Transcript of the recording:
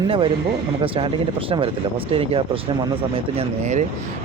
പിന്നെ വരുമ്പോൾ നമുക്ക് സ്റ്റാർട്ടിങ്ങിന്റെ പ്രശ്നം വരത്തില്ല. ഫസ്റ്റ് എനിക്ക് ആ പ്രശ്നം വന്ന സമയത്ത് ഞാൻ നേരെ